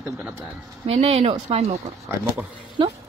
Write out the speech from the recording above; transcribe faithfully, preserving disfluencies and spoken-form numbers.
ទុំកណ្ដាប់ដែរ មែនទេនោះស្វាយមុខ ស្វាយមុខ នោះ។